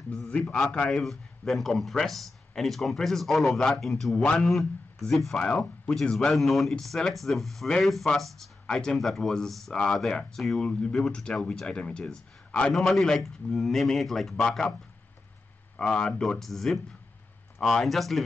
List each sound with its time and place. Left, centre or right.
0.3 s a man's voice: centre
0.9 s a man's voice: centre
5.4 s speech: centre
6.1 s speech: centre
10.6 s a man's voice: centre
12.7 s speech: centre
15.8 s a man's voice: centre